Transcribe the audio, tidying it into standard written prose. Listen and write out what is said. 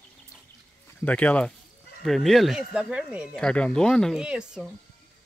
Daquela vermelha? Isso, da vermelha. Que é a grandona? Isso.